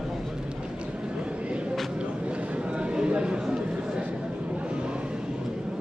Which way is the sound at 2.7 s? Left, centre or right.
Centre.